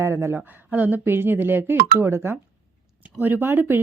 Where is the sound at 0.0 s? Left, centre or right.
Right.